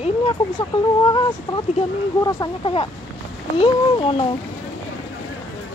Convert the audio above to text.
Ini aku bisa keluar setelah 3 minggu, rasanya kayak iya ngono.